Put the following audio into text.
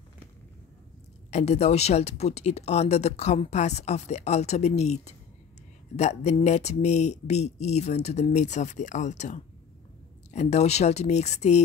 And thou shalt put it under the compass of the altar beneath, that the net may be even to the midst of the altar. And thou shalt make